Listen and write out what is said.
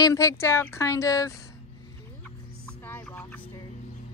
Name picked out, kind of. Luke Skyboxer.